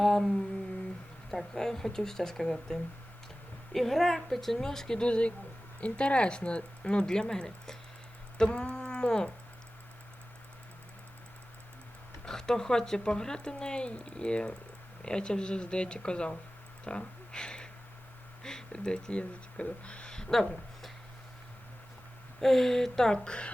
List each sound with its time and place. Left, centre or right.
0.0 s humming: centre
1.3 s speech: centre
12.2 s speech: centre
16.8 s a sound: centre
18.4 s speech: centre
22.4 s speech: centre